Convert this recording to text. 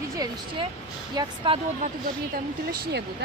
Widzieliście, jak spadło 2 tygodnie temu tyle śniegu, tak?